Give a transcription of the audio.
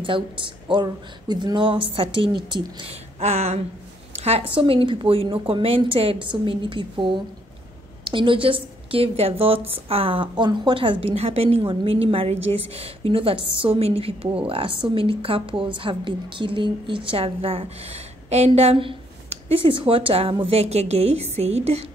Without or with no certainty. So many people, you know, commented, so many people, you know, just gave their thoughts on what has been happening on many marriages. We know that so many people, so many couples have been killing each other. And this is what Muthee Kiengei said.